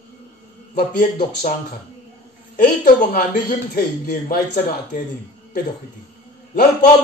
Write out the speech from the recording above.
va piakdok sâng khan, ei tawhbang a mi gim thei liangvai chagahte ding pedok hitin, Lalpa